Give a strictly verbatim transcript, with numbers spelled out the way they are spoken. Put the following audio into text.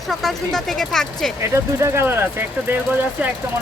সকাল সন্ধ্যা থেকে থাকছে। এটা দুইটা কালার আছে, একটা দেড় গজ আছে, একটা।